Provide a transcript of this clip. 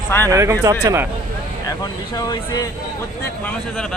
চায় না, এরকম চাচ্ছে না। এখন বিষয় হয়েছে প্রত্যেক মানুষের যারা।